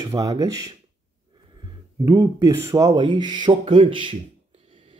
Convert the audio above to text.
Vagas do pessoal aí chocante.